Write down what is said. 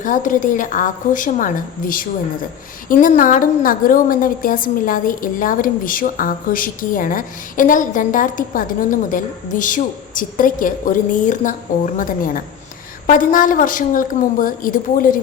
ഗൃഹാതുരതയുടെ ആഘോഷമാണ് വിഷു എന്നത്. ഇന്ന് നാടും നഗരവും എന്ന വ്യത്യാസമില്ലാതെ എല്ലാവരും വിഷു ആഘോഷിക്കുകയാണ്. എന്നാൽ 2011 മുതൽ വിഷു ചിത്രയ്ക്ക് ഒരു നീർന്ന ഓർമ്മ തന്നെയാണ്. 14 വർഷങ്ങൾക്ക് മുമ്പ് ഇതുപോലൊരു